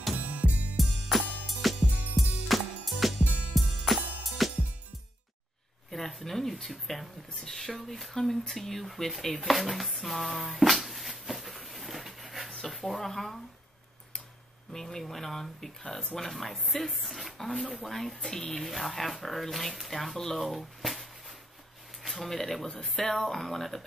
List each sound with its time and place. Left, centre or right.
0.2 s music: right
0.7 s music: centre
5.9 s speech: centre
12.4 s a sound: centre
14.7 s speech: centre